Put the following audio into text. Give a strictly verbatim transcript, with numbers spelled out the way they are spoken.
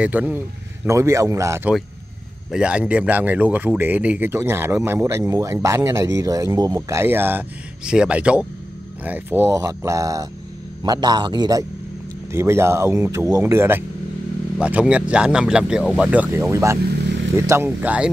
Tuấn nói với ông là thôi bây giờ anh đem ra ngoài lô cao su để đi cái chỗ nhà đó, mai mốt anh mua anh bán cái này đi rồi anh mua một cái uh, xe bảy chỗ. Đấy, Ford hoặc là Mazda hoặc cái gì đấy. Thì bây giờ ông chủ ông đưa đây và thống nhất giá năm mươi lăm triệu, ông bảo được thì ông ấy bán. Thì trong cái